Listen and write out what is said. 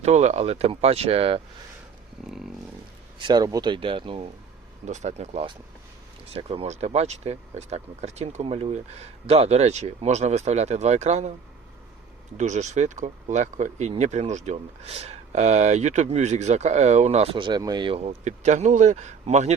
Але тим паче вся робота йде, ну, достатньо класно. Ось як ви можете бачити, ось так ми картинку малює. Да, до речі, можна виставляти два екрани дуже швидко, легко і непринужденно. YouTube Music у нас вже ми його підтягнули.